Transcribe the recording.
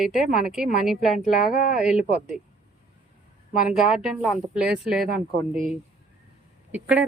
అయితే మనకి money plant లాగా వెళ్ళిపోద్ది. మన గార్డెన్లో అంత ప్లేస్ లేదనుకోండి, ఇక్కడే.